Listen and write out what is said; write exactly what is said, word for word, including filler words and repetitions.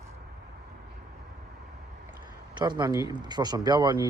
Czarna, przepraszam, biała.